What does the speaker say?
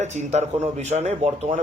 চিন্তার কোনো বিষয় নেই। বর্তমানে।